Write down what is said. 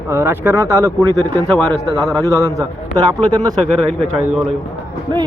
राजकारणात आलं कोणीतरी त्यांचा वारस दादा राजूदादांचा, तर आपलं त्यांना सहकार्य राहील का चाळीसगावला येऊन? नाही.